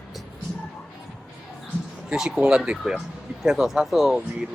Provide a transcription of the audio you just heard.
휴식 공간도 있고요. 밑에서 사서 위로.